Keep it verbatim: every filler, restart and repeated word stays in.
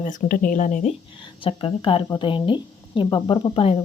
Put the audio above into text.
వేసుకుంటే నీళ్ళు అనేది చక్కగా కారిపోతాయండి. ఈ బొబ్బరి పప్పు అనేది.